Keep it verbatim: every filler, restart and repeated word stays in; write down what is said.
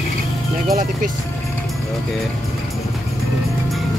Nego lah tipis. Oke.